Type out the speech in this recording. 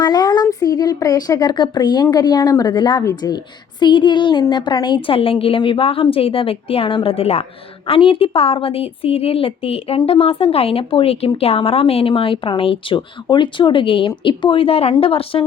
Malayalam serial പ്രേക്ഷകർക്ക് പ്രിയങ്കരിയാണ് മൃദുല വിജയ്. സീരിയലിൽ നിന്ന് പ്രണയിച്ചല്ലെങ്കിലും വിവാഹം ചെയ്ത വ്യക്തിയാണ് മൃദുല. അനിയത്തി പാർവതി സീരിയലിലെത്തി 2 മാസം കഴിഞ്ഞപ്പോഴേക്കും ക്യാമറാമാനുമായി പ്രണയിച്ചു ഒളിച്ചോടുകയും ഇപ്പോഴിതാ 2 വർഷം.